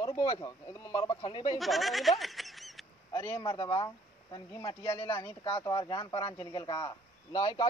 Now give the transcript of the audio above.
और बोवे था एकदम मारबा खाने बा, ई बा नहीं बा। अरे मर्दवा, तनकी मटिया लेला नहीं तो का तोहार जान परान चल गेल का? नहीं का।